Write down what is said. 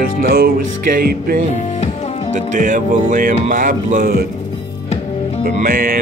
There's no escaping the devil in my blood. But man,